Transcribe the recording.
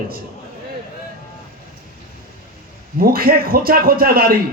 হয়েছে। মুখে খোঁচা খোঁচা দাড়ি।